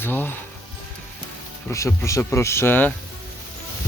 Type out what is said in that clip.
Proszę, proszę, proszę.